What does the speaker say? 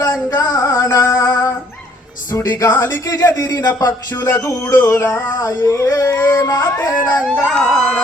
తెలంగాణ సుడిగాలికి జదిరిన పక్షుల గూడులాయే నా తెలంగాణ.